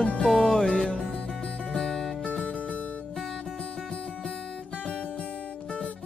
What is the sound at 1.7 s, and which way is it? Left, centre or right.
Music, centre.